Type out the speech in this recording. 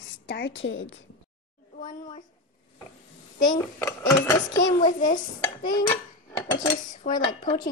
Started. One more thing is this came with this thing, which is for like poaching.